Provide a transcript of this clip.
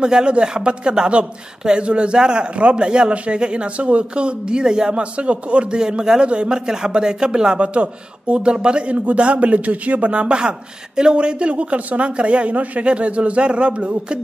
Magaaladu ay xabad ka dhacdo. Ra-iisul wasaare Roble ayaa la sheegay in isagoo ka diidaya ama isagoo ka ordaya in magaaladu ay markale xabad ay ka bilaabato uu dalbaday in guud ahaanba la joojiyo banaanbaxa. Ila wareedi lagu kalsoonaan kara ayaa inoo sheegay ra-iisul wasaare Roble uu ka.